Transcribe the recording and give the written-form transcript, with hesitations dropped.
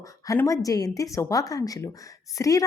హనుమత్ జయంతి శుభాకాంక్షలు.